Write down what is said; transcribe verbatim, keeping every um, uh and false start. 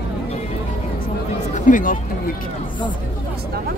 Something's coming up and we can see.